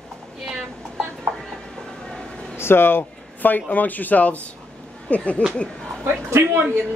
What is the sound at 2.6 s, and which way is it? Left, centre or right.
Speech, left.